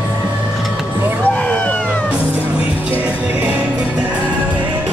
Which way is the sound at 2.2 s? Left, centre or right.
Right.